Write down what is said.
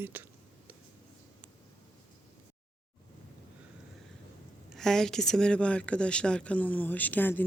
Herkese merhaba arkadaşlar, kanalıma hoş geldiniz.